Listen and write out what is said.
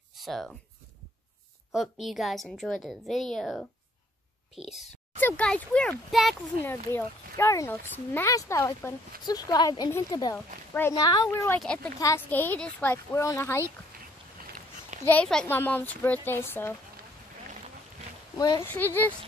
So, hope you guys enjoyed the video. Peace. So guys, we are back with another video. You already know, smash that like button, subscribe, and hit the bell. Right now, we're like at the Cascade. It's like we're on a hike. Today's like my mom's birthday, so she just